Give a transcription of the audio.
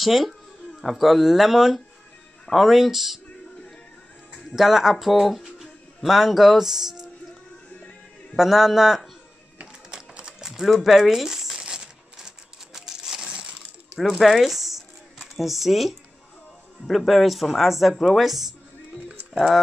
I've got lemon, orange, gala apple, mangoes, banana, blueberries, you see, blueberries from Asda Growers.